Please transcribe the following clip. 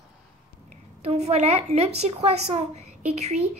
Donc voilà, le petit croissant est cuit.